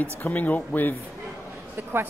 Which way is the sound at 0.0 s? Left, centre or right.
Left.